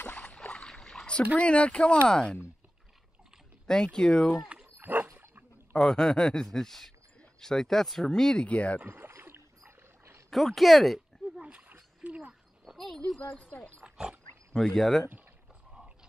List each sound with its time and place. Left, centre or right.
0.0 s rowboat: centre
1.4 s speech: centre
3.6 s speech: centre
4.4 s dog: centre
4.7 s dog: right
5.8 s speech: centre
8.8 s rowboat: right
10.3 s speech: centre
11.4 s a sound: centre
12.6 s speech: centre
13.3 s speech: centre
13.8 s pig: centre
14.5 s speech: centre